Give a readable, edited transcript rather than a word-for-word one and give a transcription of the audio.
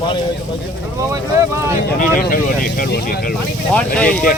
નહીં, ઠલવો નહીં, ઠલવો નહીં, ઠલવો.